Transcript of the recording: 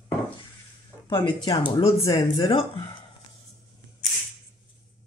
Poi mettiamo lo zenzero.